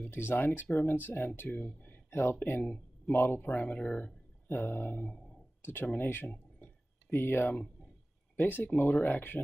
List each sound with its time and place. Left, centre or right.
0.1 s speech: left
3.3 s speech: left
4.5 s speech: left
6.6 s a sound: left
8.4 s speech: left